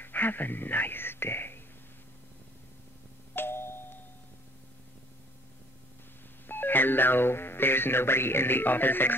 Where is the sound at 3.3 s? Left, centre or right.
Left.